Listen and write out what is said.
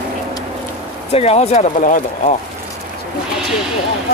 这个好吃的不来多啊。